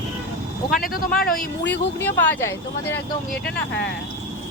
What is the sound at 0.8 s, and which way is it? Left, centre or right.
Speech, left.